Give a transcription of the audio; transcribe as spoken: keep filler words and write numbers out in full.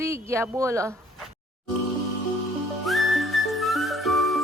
ગયા, બોલો.